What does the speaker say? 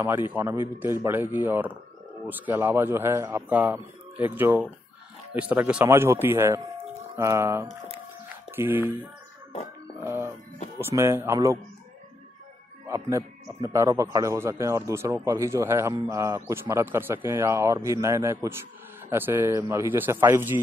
हमारी इकोनॉमी भी तेज़ बढ़ेगी और उसके अलावा जो है आपका एक जो इस तरह की समझ होती है कि उसमें हम लोग अपने अपने पैरों पर खड़े हो सकें और दूसरों का भी जो है हम कुछ मदद कर सकें या और भी नए नए कुछ ऐसे अभी जैसे 5G।